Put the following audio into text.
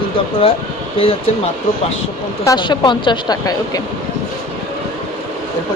কিন্তু আপনারা পেয়ে যাচ্ছেন মাত্র 550। 550 টাকায়, ওকে। এরপর।